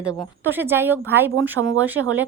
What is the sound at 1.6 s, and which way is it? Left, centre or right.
Speech, right.